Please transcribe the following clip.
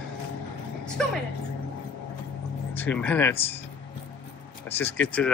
2 minutes. 2 minutes. Let's just get to